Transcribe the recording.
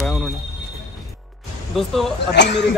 उन्होंने। दोस्तों अभी मेरी।